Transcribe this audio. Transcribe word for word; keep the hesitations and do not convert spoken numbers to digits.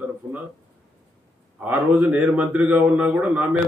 తరఫున ఆ రోజు నేను మంత్రిగా ఉన్నా కూడా నా మీద.